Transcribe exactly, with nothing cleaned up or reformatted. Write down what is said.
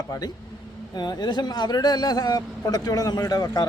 പാടി. ഏകദേശം അവരുടെ എല്ലാ പ്രൊഡക്റ്റുകളും നമ്മളിവിടെ വെക്കാറുണ്ട്.